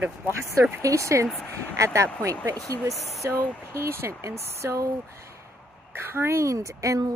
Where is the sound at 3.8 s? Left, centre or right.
Right.